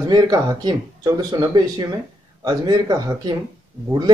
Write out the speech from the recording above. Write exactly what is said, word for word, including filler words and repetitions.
अजमेर का हाकिम चौदह सौ नब्बे ईस्वी में अजमेर का हाकिम गुड़ले।